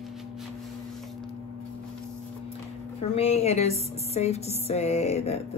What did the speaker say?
For me, it is safe to say that